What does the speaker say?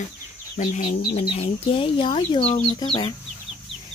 Mình hạn chế gió vô nha các bạn.